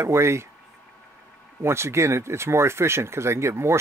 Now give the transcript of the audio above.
That way, once again, it's more efficient because I can get more